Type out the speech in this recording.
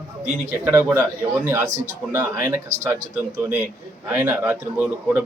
దీనికి ఎక్కడా కూడా ఎవరిని ఆశించకుండా ఆయన కష్టార్జితంతోనే ఆయన రాత్రి కూడా.